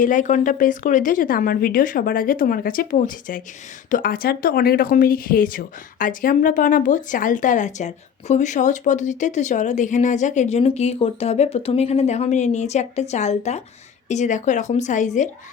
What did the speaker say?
Bell আইকনটা press করে দিও, যাতে আমার ভিডিও সবার আগে তোমার কাছে পৌঁছে যায়। তো আচার তো অনেক রকমেরই খেয়েছো, আজকে আমরা বানাবো চালতার আচার খুবই সহজ পদ্ধতিতে। তো চলো দেখে নেওয়া যাক এর জন্য কী করতে হবে। প্রথমে এখানে দেখো আমি নিয়েছি একটা চালতা, এই যে দেখো এরকম সাইজের।